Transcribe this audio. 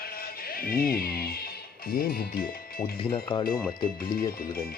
ಈ ಏನಿದೆಯೋ ಉದ್ದಿನಕಾಳು ಮತ್ತು ಬಿಳಿಯ ಗುಲ್ಗಂಜಿ.